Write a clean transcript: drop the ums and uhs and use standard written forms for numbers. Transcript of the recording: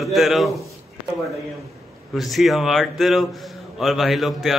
करते रहो, कुर्सी हम बांटते रहो और भाई लोग तैयार।